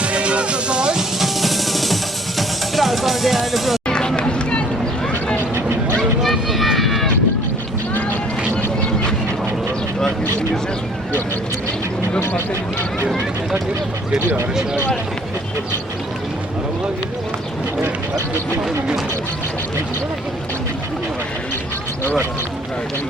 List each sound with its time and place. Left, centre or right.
0.0 s music: right
0.9 s music: centre
3.8 s run: left
6.2 s run: centre
14.1 s a sound: right